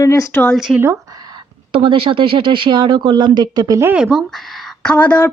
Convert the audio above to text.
Stall ছিল, তোমাদের সাথে সেটা শেয়ারও করলাম দেখতে পেলে। এবং খাওয়া দাওয়ার।